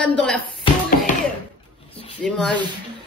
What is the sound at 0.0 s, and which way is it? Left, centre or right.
Speech, centre.